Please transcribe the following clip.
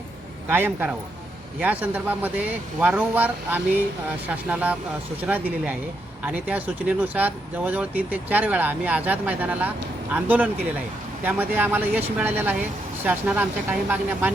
कायम करावं. या संदर्भामध्ये वारंवार आम्ही शासनाला सूचना दिलेली आहे आणि त्या सूचनेनुसार जवळजवळ 3 ते 4 वेळा आम्ही आझाद मैदानाला आंदोलन केलेलं आहे. त्यामध्ये आम्हाला यश मिळालेलं आहे. शासनाला आमच्या काही मागण्या मान्य.